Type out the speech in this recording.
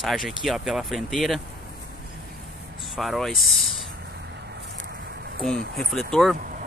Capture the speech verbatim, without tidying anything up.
Passagem aqui, ó, pela fronteira. Os faróis com refletor.